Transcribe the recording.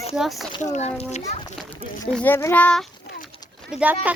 Silah sıkıyorlarmış. Zebra. Bir dakika.